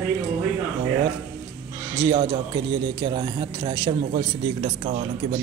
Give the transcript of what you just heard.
और जी आज आपके लिए लेकर आए हैं थ्रेशर मुग़ल सिद्दीक डस्का वालों की बनी।